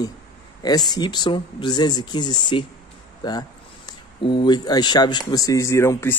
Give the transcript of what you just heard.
SY215C, tá? As chaves que vocês irão precisar.